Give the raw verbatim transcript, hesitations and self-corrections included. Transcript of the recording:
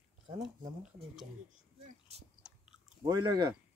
Qani, nimani qilayotgan? Boylaga.